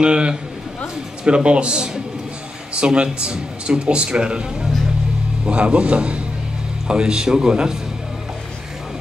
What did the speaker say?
Spelar bas som ett stort åskväder. Och här borta har vi Shogorath.